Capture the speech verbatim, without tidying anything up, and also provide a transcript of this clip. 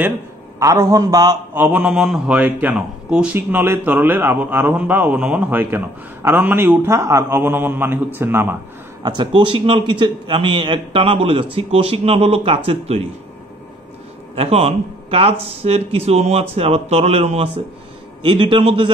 আরোহণ বা অবনমন হয় কেন? কৌশিক নলে তরলের আরোহণ বা অবনমন হয় কেন? আরোহণ মানে উঠা আর অবনমন মানে হচ্ছে নামা। আচ্ছা, কৌশিক নল কি, আমি এক টানা বলে যাচ্ছি। কৌশিক নল হলো কাচের তৈরি। এখন কাচের কিছু অণু আছে, আবার তরলের অণু আছে। এই দুইটার মধ্যে।